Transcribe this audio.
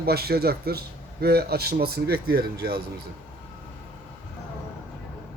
Başlayacaktır ve açılmasını bekleyelim cihazımızın.